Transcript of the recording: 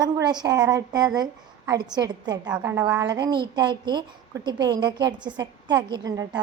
കൂടെ ഷെയറായിട്ട് അത് അടിച്ചെടുത്ത് കേട്ടോ. കണ്ടോ, വളരെ നീറ്റായിട്ട് കുട്ടി പെയിൻറ്റൊക്കെ അടിച്ച് സെറ്റാക്കിയിട്ടുണ്ട് കേട്ടോ.